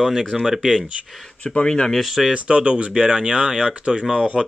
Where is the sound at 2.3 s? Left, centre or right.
Right.